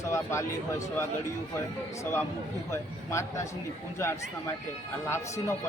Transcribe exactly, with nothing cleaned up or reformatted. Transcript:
સવા પાલી હોય, સવા ગળિયું હોય, સવા મુઠ્ઠી હોય, માતાજીની પૂજા અર્ચના માટે આ લાપસીનો.